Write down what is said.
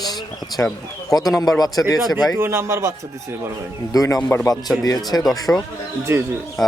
আচ্ছা, কত নম্বর বাচ্চা দিয়েছে ভাই? দ্বিতীয় নাম্বার বাচ্চা দিছে বড় ভাই। 2 নম্বর বাচ্চা দিয়েছে দর্শক। জি জি।